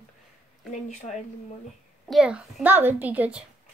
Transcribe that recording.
And then you start earning money. Yeah, that would be good.